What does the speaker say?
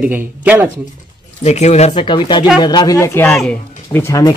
गई। क्या लक्ष्मी? देखिए उधर से कविता जी लेदरा भी लेके आ गए बिछाने।